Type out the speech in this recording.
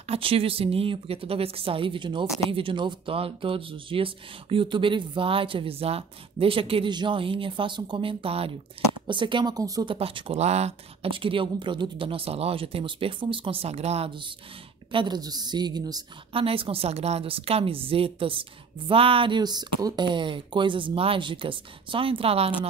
Ative o sininho, porque toda vez que sair vídeo novo, tem vídeo novo todos os dias. O YouTube ele vai te avisar. Deixa aquele joinha, faça um comentário. Você quer uma consulta particular, adquirir algum produto da nossa loja? Temos perfumes consagrados, pedras dos signos, anéis consagrados, camisetas, várias coisas mágicas. Só entrar lá na